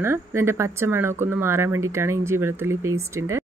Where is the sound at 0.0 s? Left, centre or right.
Centre.